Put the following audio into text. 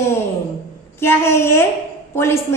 क्या है ये? पुलिसमैन।